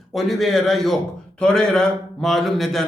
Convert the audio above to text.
Oliveira yok. Torreira malum neden.